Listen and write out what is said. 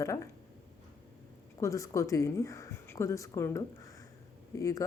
ಥರ ಕುದಿಸ್ಕೋತಿದ್ದೀನಿ. ಕುದಿಸ್ಕೊಂಡು ಈಗ.